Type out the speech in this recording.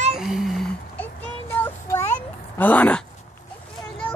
Is there no friends? Alana! Is there no